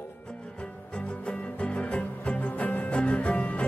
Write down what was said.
(no speech)